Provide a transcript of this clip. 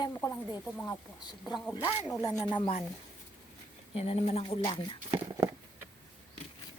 Ko lang dito mga po. Sobrang ulan, ulan na naman. Yan na naman ang ulan.